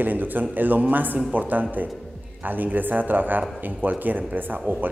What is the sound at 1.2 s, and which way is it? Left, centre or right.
Speech, right.